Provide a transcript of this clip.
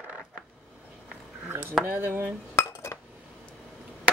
There's another one.